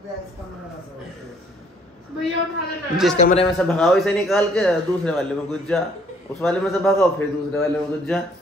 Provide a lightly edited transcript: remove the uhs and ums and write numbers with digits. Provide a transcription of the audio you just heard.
भैया उठा लेना। जिस कमरे में से भगाओ इसे निकाल के दूसरे वाले में घुस जा, उस वाले में से भगाओ फिर दूसरे वाले में घुस जा।